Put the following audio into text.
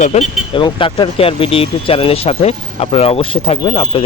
পারবেন এবং tractor care BD YouTube চ্যানেলের সাথে আপনারা অবশ্যই থাকবেন। আপনাদের।